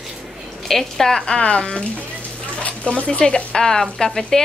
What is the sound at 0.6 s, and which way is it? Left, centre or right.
Speech, centre.